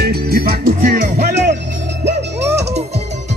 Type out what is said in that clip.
E pra curtir, vai, Louro!